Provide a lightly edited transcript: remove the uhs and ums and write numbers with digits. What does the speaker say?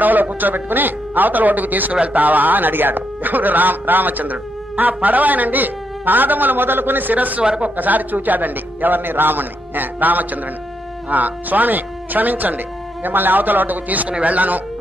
పడవలో కూర్చోబెట్టుకుని అవతల ఒడ్డుకు తీసుకువెళ్తావా అని అడిగాడు. ఎవరు? రామచంద్రుడు. ఆ పడవ ఆయనండి పాదములు మొదలుకుని శిరస్సు వరకు ఒక్కసారి చూచాడండి. ఎవరిని? రాముణ్ణి, రామచంద్రుణ్ణి. స్వామి క్షమించండి, మిమ్మల్ని అవతల ఒడ్డుకు తీసుకుని వెళ్ళను.